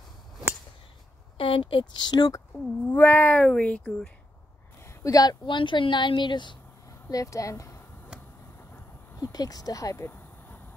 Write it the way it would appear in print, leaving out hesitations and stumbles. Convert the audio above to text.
And it's look very good. We got 129 meters left and he picks the hybrid.